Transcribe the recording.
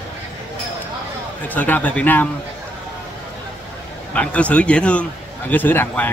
Thực sự ra về Việt Nam, bạn cư xử dễ thương, bạn cư xử đàng hoàng.